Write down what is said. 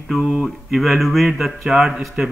To evaluate the charge